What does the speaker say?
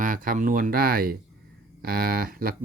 มาคำนวณได้ หลัก